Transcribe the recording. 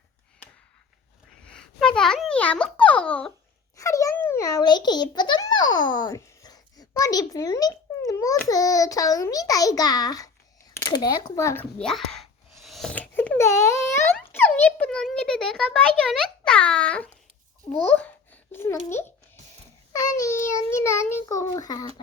맞아, 언니야, 먹고. 하리 언니야, 왜 이렇게 예뻐졌노? 머리 블링 모습 처음이다, 이가. 그래, 고마워, 금이야. 근데 엄청 예쁜 언니를 내가 발견했다. 뭐? 무슨 언니? 아니, 언니는 아니고. 아,